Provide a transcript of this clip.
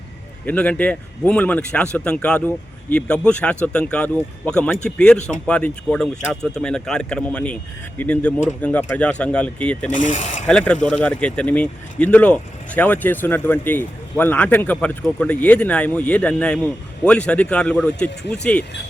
ఎందుకంటే భూములు మనకు శాశ్వతం కాదు, ఈ డబ్బు శాశ్వతం కాదు, ఒక మంచి పేరు సంపాదించుకోవడం శాశ్వతమైన కార్యక్రమం అని దీని మూర్ఖంగా ప్రజా సంఘాలకి అయితేనేమి, కలెక్టర్ దొరగారికి అయితేనేమి, ఇందులో సేవ చేస్తున్నటువంటి వాళ్ళని ఆటంకపరచుకోకుండా ఏది న్యాయము ఏది అన్యాయము పోలీసు అధికారులు కూడా వచ్చి చూసి.